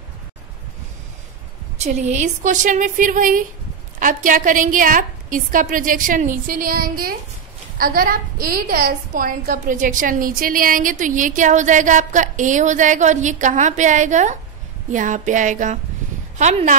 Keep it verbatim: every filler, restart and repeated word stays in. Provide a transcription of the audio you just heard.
चलिए इस क्वेश्चन में फिर वही, आप क्या करेंगे, आप इसका प्रोजेक्शन नीचे ले आएंगे। अगर आप ए डैश पॉइंट का प्रोजेक्शन नीचे ले आएंगे तो ये क्या हो जाएगा आपका ए हो जाएगा, और ये कहाँ पे आएगा, यहाँ पे आएगा। हम।